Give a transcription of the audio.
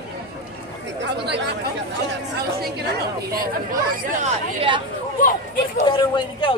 I was like, I was thinking I don't need it. Of course not. Yeah. Whoa, it's a better way to go.